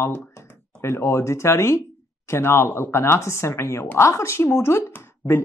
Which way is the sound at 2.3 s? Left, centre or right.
Left.